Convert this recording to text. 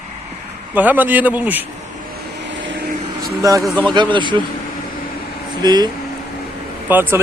Bak hemen de yerini bulmuş. Şimdi ben arkadaşlar zaman kaybetmeden şu fileyi parçalayayım.